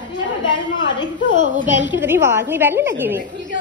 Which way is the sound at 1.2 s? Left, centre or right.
Left.